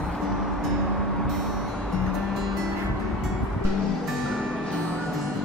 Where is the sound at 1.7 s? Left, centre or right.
Left.